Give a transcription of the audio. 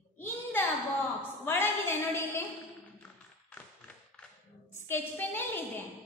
In the box, ಒಳಗಿದೆ ನೋಡಿ ಇಲ್ಲಿ. Sketch pen ಎಲ್ಲಿದೆ?